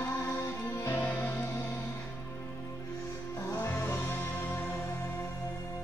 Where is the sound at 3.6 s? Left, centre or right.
Left.